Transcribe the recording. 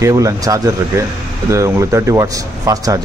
Cable and charger இருக்குது. இது உங்களுக்கு 30 watts fast charging.